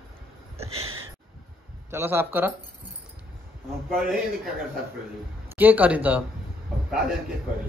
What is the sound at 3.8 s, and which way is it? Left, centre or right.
Speech, centre.